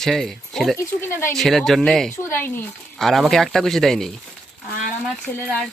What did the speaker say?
ছেলে কিছু কিনে দেয়নি, ছেলের জন্যে? কিছু দেয়নি। আর আমাকে একটা কিছু দেয়নি। আর আমার ছেলের আর।